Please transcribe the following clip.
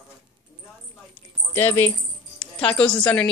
Debbie, tacos is underneath.